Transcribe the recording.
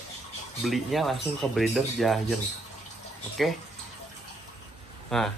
Belinya langsung ke breeder Giant. Oke. Nah,